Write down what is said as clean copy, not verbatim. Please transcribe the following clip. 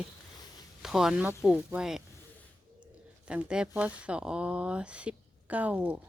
ถอนมาปลูกไว้ ตั้งแต่พ.ศ. 19